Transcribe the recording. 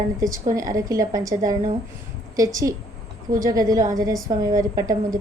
తెచ్చుకొని అరకిలో పంచదారను తెచ్చి పూజ గదిలో ఆంజనేయ స్వామి వారి పటం ముందు.